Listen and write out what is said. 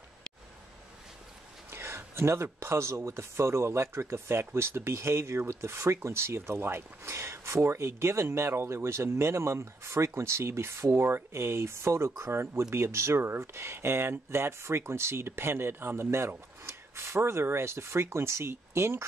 Another puzzle with the photoelectric effect was the behavior with the frequency of the light. For a given metal, there was a minimum frequency before a photocurrent would be observed, and that frequency depended on the metal. Further, as the frequency increased,